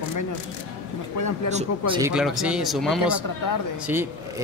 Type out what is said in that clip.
Convenios. ¿Nos puede ampliar un poco de Sí, claro que sí, sumamos. ¿De qué va a tratar? Sí.